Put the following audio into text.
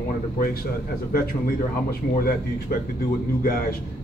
One of the breaks, as a veteran leader, how much more of that do you expect to do with new guys?